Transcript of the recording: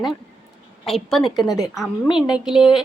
ഇപ്പം നിൽക്കുന്നത്. അമ്മയുണ്ടെങ്കിൽ.